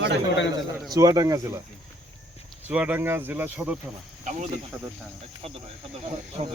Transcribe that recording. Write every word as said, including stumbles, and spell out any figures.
চুয়াডাঙ্গা জেলা, চুয়াডাঙ্গা জেলা সদর থানা। সদর থানা।